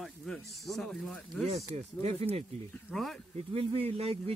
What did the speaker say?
Like this, something like this. Yes, yes, definitely. Right? It will be like.